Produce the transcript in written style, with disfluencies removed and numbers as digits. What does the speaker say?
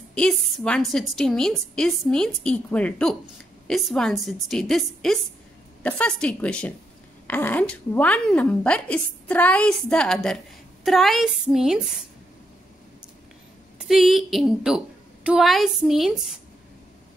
Is 160 means, is means equal to, is 160. This is the first equation. And one number is thrice the other. Thrice means 3 into, twice means